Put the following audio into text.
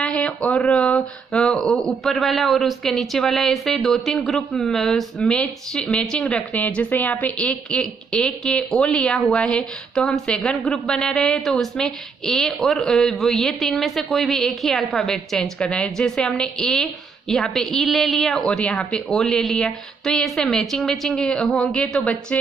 है और ऊपर वाला और उसके नीचे वाला, ऐसे दो तीन ग्रुप मैचिंग रखते हैं। जैसे यहाँ पे एक ए के ओ लिया हुआ है तो हम सेकंड ग्रुप बना रहे हैं तो उसमें ए और ये तीन में से कोई भी एक ही अल्फ़ाबेट चेंज करना है। जैसे हमने ए यहाँ पे ई ले लिया और यहाँ पे ओ ले लिया, तो ये ऐसे मैचिंग मैचिंग होंगे तो बच्चे।